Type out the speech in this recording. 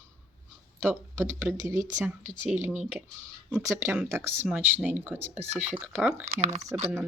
То придивіться до цієї лінійки. Ну, це прям так смачненько. Це Pacific Pack. Я на себе.